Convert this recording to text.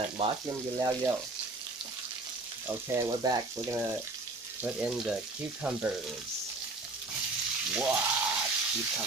Bỏ thêm dưa leo vô. Okay, we're back. We're gonna put in the cucumbers. Wow.